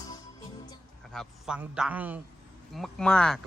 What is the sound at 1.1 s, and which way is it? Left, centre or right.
Speech, centre.